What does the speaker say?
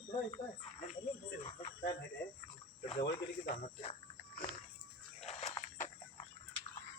काय माहिती आहे, तर जवळ गेले की जाणार ते.